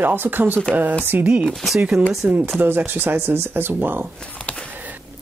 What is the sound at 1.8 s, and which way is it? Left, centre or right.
Speech, centre.